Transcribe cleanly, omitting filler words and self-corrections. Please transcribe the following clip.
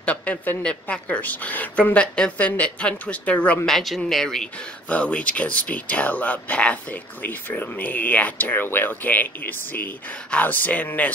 Up infinite packers from the infinite tongue twister imaginary. Voyage can speak telepathically through me at her will, can't you see how sinister?